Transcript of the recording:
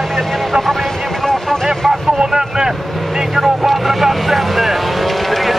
Ledningen utan problem, Jimmy Larsson, Emma Sonen ligger då på andra platsen. Tredje.